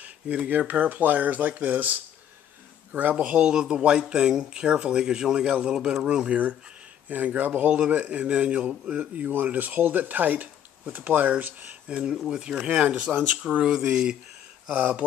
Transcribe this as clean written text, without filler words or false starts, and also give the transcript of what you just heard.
You're going to get a pair of pliers like this. Grab a hold of the white thing carefully because you only got a little bit of room here, and grab a hold of it, and then you want to just hold it tight with the pliers, and with your hand just unscrew the